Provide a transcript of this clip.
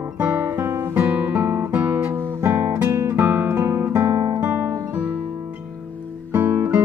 (no speech)